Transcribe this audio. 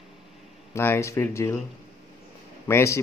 Nice Virgil. Messi.